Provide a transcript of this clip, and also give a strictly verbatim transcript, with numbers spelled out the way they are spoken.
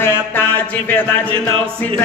Poeta de verdade não se.